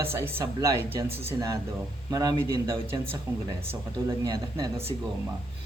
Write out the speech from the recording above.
Ay sablay dyan sa Senado, marami din daw dyan sa Kongreso, katulad nga daw na si Goma.